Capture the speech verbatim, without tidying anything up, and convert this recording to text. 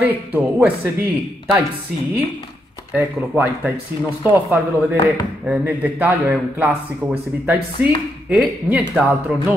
U S B Type-C, eccolo qua il Type-C, non sto a farvelo vedere eh, nel dettaglio, è un classico U S B Type-C e nient'altro, non